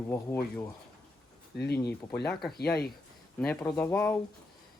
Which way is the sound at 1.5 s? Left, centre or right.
Left.